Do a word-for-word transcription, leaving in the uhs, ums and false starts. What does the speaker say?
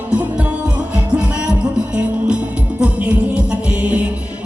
คุณน้องคุณแมวคุณเก่ง คุณเอกันเอง